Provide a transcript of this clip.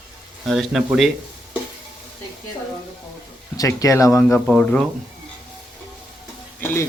ಅರಿಶಿನ ಪುಡಿ, ಚಕ್ಕೆ ಲವಂಗ ಪೌಡ್ರು. ಇಲ್ಲಿ.